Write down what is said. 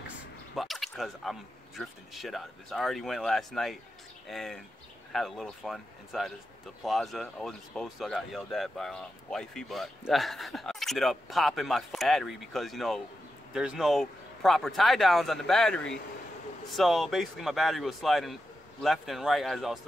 But because I'm drifting the shit out of this. I already went last night and had a little fun inside the plaza. I wasn't supposed to. I got yelled at by wifey, but I ended up popping my battery because, you know, there's no proper tie downs on the battery. So basically my battery was sliding left and right as I was.